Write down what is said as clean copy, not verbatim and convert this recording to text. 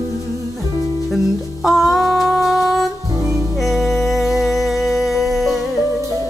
And on the air.